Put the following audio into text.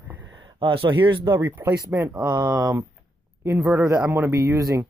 So here's the replacement inverter that I'm going to be using.